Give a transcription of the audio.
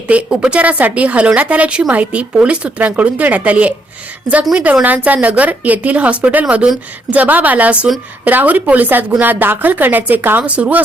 येथे उपचारासाठी हलवण्यात आल्याची माहिती पोलीस सूत्रांकडून देण्यात आली आहे. जखमी तरुणांचा नगर येथील हॉस्पिटलमधून जबाब आला असून राहुरी पोलिसात गुन्हा दाखल करण्याचे काम सुरू.